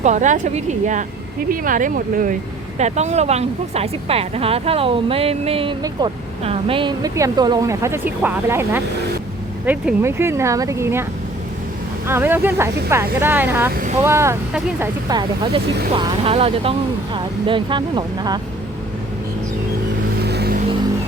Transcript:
เกาะราชวิถีอ่ะพี่ๆมาได้หมดเลย แต่ต้องระวังพวกสาย 18 นะคะ ถ้าเราไม่กดไม่เตรียมตัวลงเนี่ยเขาจะชิดขวาไปแล้วเห็นไหม แล้วถึงไม่ขึ้นนะคะเมื่อกี้เนี่ย ไม่ต้องขึ้นสาย 18 ก็ได้นะคะ เพราะว่าถ้าขึ้นสาย 18 เดี๋ยวเขาจะชิดขวานะคะ เราจะต้องเดินข้ามถนนนะคะ